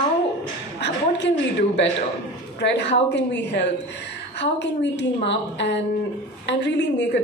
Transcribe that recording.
What can we do better, right? How can we help? How can we team up and really make a